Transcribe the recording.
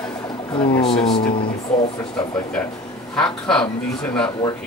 God, you're so stupid. You fall for stuff like that. How come these are not working?